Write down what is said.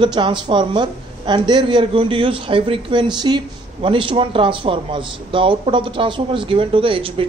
The transformer, and there we are going to use high frequency 1:1 transformers. The output of the transformer is given to the H-bridge.